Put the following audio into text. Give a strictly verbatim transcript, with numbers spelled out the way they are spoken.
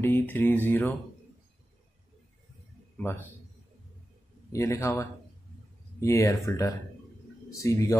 D three zero, बस ये लिखा हुआ है। ये एयर फिल्टर है, सी बी का।